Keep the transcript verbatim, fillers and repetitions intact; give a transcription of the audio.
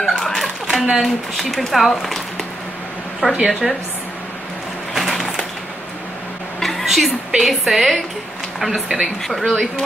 And then she picked out tortilla chips. She's basic. I'm just kidding. But really, who